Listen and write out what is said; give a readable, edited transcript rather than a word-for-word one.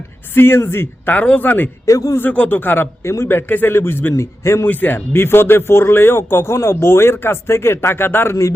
CNG তারও জানে এগুন যে কত খারাপ। এমুই ব্যাটকাই চাইলে বুঝবেন নি। হে মুইসেন বিপদে পড়লেও কখনো বউয়ের কাছ থেকে টাকা ধার নিবে।